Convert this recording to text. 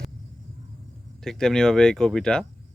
ঠিক তেমনিভাবে এই কপিটা।